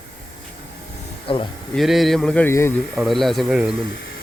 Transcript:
അല്ല, ഈ ഒരു ഏരിയ നമ്മൾ കഴുകി കഴിഞ്ഞു. അവിടെ ലേശം കഴുകുന്നുണ്ട്.